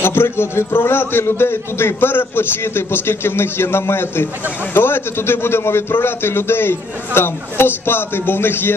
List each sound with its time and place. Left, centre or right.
0.0 s a man's voice: left